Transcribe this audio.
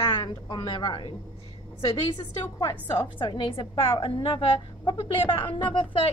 Stand on their own. So these are still quite soft, so it needs about another, probably about another 30.